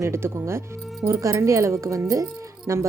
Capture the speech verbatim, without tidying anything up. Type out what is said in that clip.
எடுத்துக்கோங்க. ஒரு கரண்டி அளவுக்கு வந்து நம்ம.